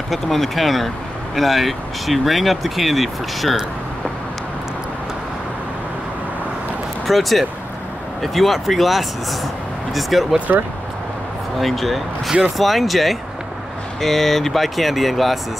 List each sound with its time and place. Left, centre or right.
0.1 s speech: centre
7.1 s speech: centre
10.5 s speech: right
11.6 s speech: centre